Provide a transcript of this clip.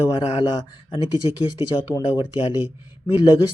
वारा आला आणि तिचे केस तिच्या तोंडावरती आले. मी लगेच.